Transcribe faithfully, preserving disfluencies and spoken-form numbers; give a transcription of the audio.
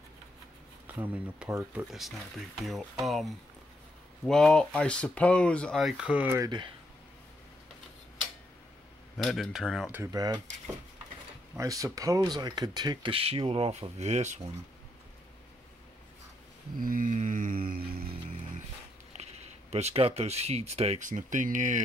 Coming apart, but that's not a big deal. Um, well, I suppose I could... That didn't turn out too bad. I suppose I could take the shield off of this one. Hmm. But it's got those heat stakes, and the thing is,